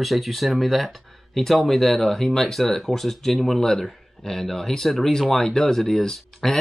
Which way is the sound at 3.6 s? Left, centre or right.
Centre.